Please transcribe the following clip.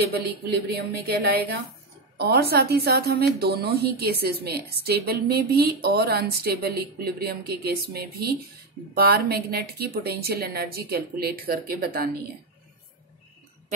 Stable equilibrium में कहलाएगा। और साथ ही साथ हमें दोनों ही केसेस में, स्टेबल में भी और अनस्टेबल इक्विलिब्रियम के केस में भी, बार मैग्नेट की potential energy calculate करके बतानी है।